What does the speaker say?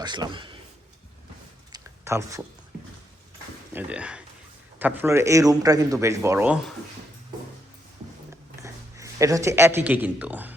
আসলাম third এই যে third ফ্লোরে এই রুমটা কিন্তু বেশ বড়। এটা হচ্ছে অ্যাটিকে কিন্তু।